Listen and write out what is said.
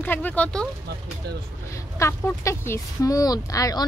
থাকবে কত? মাত্র 1300 টাকা। কাপড়টা কি স্মুথ আর।